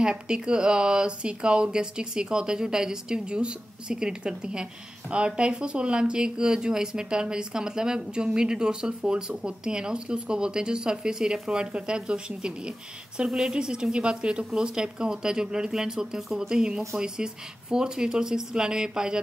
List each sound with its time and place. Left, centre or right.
0.0 s speech: right